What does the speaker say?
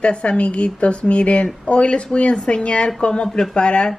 Amiguitos, miren, hoy les voy a enseñar cómo preparar.